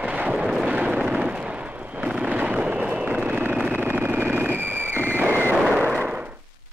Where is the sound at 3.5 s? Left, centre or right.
Right.